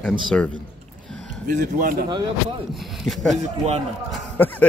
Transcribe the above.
And serving. Visit Rwanda. Visit Rwanda.